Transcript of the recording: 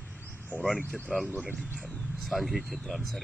పౌరాణిక చిత్రాల్లో నటించారు, సాంఘిక చిత్రాలు.